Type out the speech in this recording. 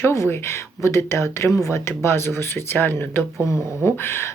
Ви будете отримувати базову соціальну допомогу.